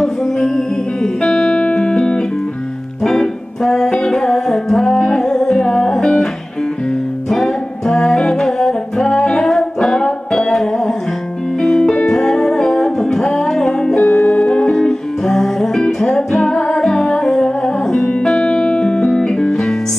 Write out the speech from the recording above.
Over me. Pa, pa, da, pa, da. Pa, pa, da, pa, da, pa, pa, da. Pa, da, pa, pa, da, pa, da, pa, pa, da, da.